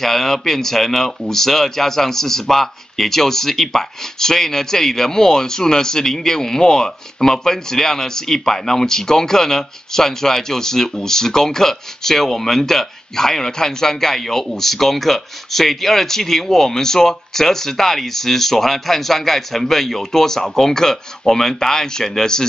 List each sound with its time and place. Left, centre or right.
0.0 s speech: centre